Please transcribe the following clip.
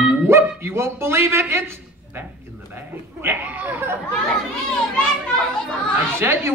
Whoop, you won't believe it, it's back in the bag. Yeah. I said you